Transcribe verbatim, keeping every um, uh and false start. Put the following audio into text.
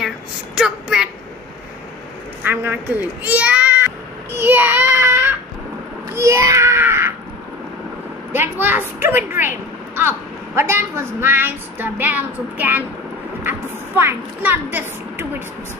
Stupid! I'm gonna kill you. Yeah! Yeah! Yeah! That was a stupid dream. Oh, but that was nice. The barrel soup can. I have to find not this stupid.